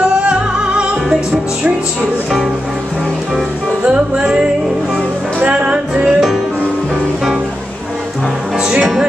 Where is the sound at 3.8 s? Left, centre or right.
Right.